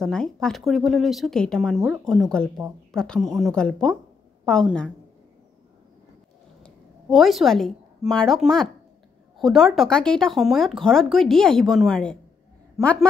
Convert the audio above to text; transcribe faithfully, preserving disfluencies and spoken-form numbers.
জনাই পাঠ কৰিবলৈ লৈছোঁ কেইটামান মোৰ অনুগল্প। প্ৰথম অনুগল্প পাওনা। ঐ ছোৱালী, মাৰক মাত, সুদৰ টকাকেইটা সময়ত ঘৰত গৈ দি আহিব নোৱাৰে। মাত।